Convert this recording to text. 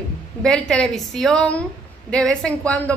Ver televisión, de vez en cuando.